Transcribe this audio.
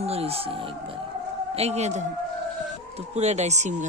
সুন্দর হয়েছে একবারে। এগিয়ে দেখেন তো পুরাটাই সিম গাছ।